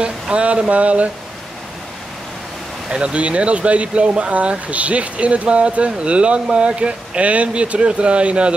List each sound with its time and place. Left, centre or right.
0.0 s speech: right
2.9 s speech: right